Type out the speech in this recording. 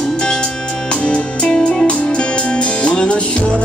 When I should.